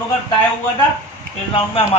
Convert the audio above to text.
का टाई हुआ था, इस राउंड में हमारा।